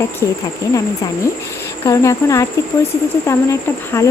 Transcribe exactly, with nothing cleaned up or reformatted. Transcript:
খেয়ে থাকেন, আমি জানি, কারণ এখন আর্থিক পরিস্থিতি তো তেমন একটা ভালো।